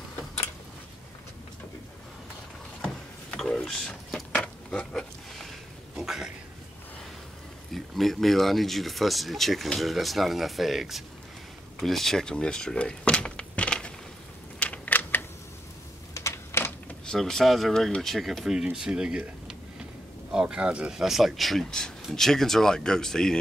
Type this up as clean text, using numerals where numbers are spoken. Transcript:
Gross. Okay. Mila, I need you to fuss at the chickens. That's not enough eggs. We just checked them yesterday. So besides their regular chicken food, you can see they get all kinds of, that's like treats. And chickens are like goats. They eat